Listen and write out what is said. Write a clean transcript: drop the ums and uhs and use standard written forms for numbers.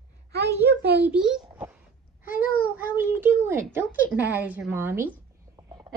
How are you, baby? Hello, how are you doing? Don't get mad at your mommy.